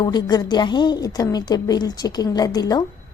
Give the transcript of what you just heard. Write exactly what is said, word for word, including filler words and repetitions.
एवढी गर्दी आहे. इथं मी ते बिल चेकिंगला दिलं.